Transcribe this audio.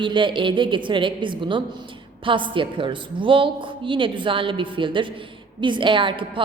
Fiile ed getirerek biz bunu past yapıyoruz. Walk yine düzenli bir fiildir. Biz eğer ki